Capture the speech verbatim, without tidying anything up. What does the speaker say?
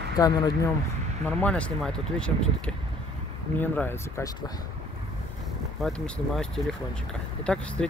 Камера днем нормально снимает, вот вечером все-таки мне нравится качество. Поэтому снимаю с телефончика. Итак, встретимся.